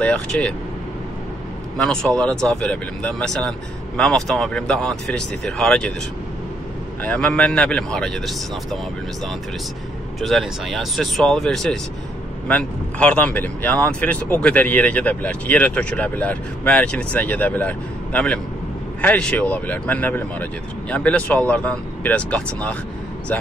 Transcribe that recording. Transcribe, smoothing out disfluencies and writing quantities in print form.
Ki, mən o suallara cavab verə bilim də. Məsələn, mənim avtomobilimdə antifriz itir, hara gedir? Yəni mən nə bilim hara gedir sizin avtomobilinizdə antifriz? Gözəl insan. Yəni siz sualı versəniz, mən hardan bilim? Yəni antifriz o qədər yerə gedə bilər ki, yerə tökülə bilər, mühərrikin içinə gedə bilər. Nə bilim, hər şey ola bilər. Mən nə bilim hara gedir. Yəni belə suallardan biraz qaçınaq.